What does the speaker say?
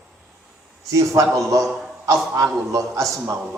Sifat Allah, af'alullah, asmaullah.